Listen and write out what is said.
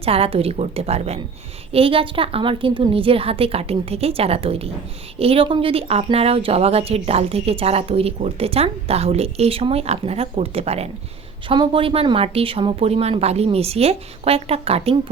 চারা তৈরি করতে পারবেন। এই গাছটা আমার কিন্তু নিজের হাতে কাটিং থেকেই চারা তৈরি। এই রকম যদি আপনারাও জবা গাছের ডাল থেকে চারা তৈরি করতে চান তাহলে এই সময় আপনারা করতে পারেন। সমপরিমাণ মাটি, সমপরিমাণ বালি মিশিয়ে কয়েকটা কাটিং।